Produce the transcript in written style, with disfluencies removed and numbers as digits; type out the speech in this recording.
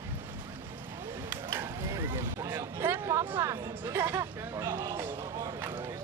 Hé, papa.